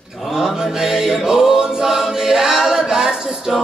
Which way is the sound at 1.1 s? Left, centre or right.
Centre.